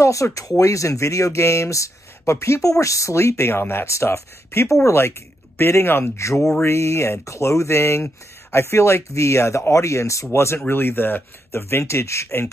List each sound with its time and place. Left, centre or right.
0.0 s speech: left
3.9 s speech: left
6.1 s speech: left
10.3 s speech: left
11.5 s speech: left